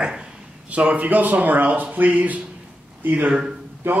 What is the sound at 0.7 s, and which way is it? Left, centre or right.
Speech, right.